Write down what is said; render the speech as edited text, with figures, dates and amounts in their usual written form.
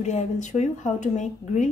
Today I will show you how to make grilled